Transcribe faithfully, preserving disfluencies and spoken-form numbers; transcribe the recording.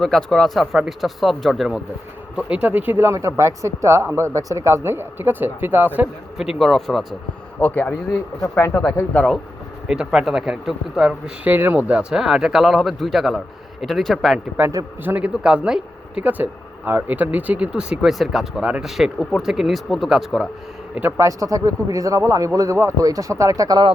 কাজ করা আছে, আর ফ্যাব্রিক্সটা সফট জর্জের মধ্যে। তো এটা দেখিয়ে দিলাম। এটা ব্যাক সাইডটা, আমরা ব্যাক সাইডে কাজ নেই, ঠিক আছে, ফিতা আছে, ফিটিং করার অপশন আছে। ওকে, আমি যদি এটা প্যান্টটা দেখাই, দাঁড়াও, এটার প্যান্টটা দেখেন, একটু কিন্তু শেডের মধ্যে আছে। আর এটা কালার হবে দুইটা কালার। এটা নিচের প্যান্ট, প্যান্টের পিছনে কিন্তু কাজ নাই, ঠিক আছে। আর এটার নিচে কিন্তু সিকোয়েন্সের কাজ করা, আর এটা শেড উপর থেকে নিচ পর্যন্ত কাজ করা। এটার প্রাইসটা থাকবে খুবই রিজনেবল, আমি বলে দেবো। তো এটার সাথে আরেকটা কালার।